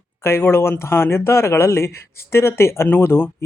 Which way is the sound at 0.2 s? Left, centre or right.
Left.